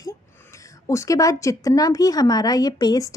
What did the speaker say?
उसके बाद जितना भी हमारा ये पेस्ट